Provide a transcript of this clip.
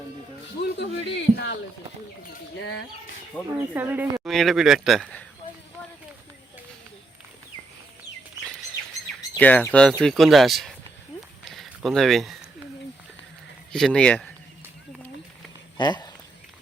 ফুলকপি না ফুলকপি না। এটা ভিডিও একটা। কে তুই কোন যাস? কোন যাবি? কিসের নিয়ে? হ্যাঁ।